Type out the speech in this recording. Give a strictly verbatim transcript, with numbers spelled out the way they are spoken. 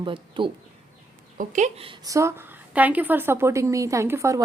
ಒಂಬತ್ತು. Okay, so thank you for supporting me. Thank you for.